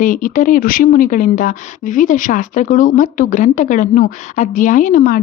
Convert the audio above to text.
ಇತರೆ ಋಷಿಮುನಿಗಳಿಂದ ವಿವಿಧ ಶಾಸ್ತ್ರಗಳು ಮತ್ತು ಗ್ರಂಥಗಳನ್ನು ಅಧ್ಯಯನ ಮಾಡಿ.